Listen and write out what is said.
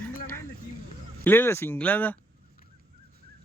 இல்லை இல்லை, சிங்கிளாக தான்.